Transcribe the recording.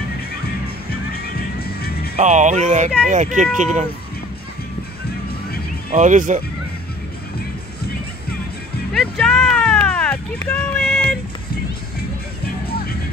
Oh, look at that. Look at that kid kicking him. Oh, it is a... Good job! Keep going!